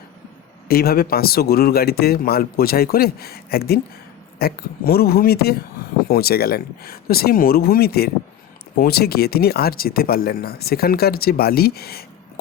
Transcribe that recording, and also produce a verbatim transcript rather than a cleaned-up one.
এইভাবে পাঁচশো গরুর গাড়িতে মাল বোঝাই করে একদিন এক মরুভূমিতে পৌঁছে গেলেন। তো সেই মরুভূমিতে পৌঁছে গিয়ে তিনি আর যেতে পারলেন না। সেখানকার যে বালি।